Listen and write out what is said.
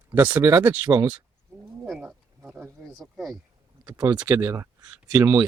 Dasz sobie radę, czy ci pomóc? Nie, na razie jest okej. To powiedz, kiedy ja filmuję.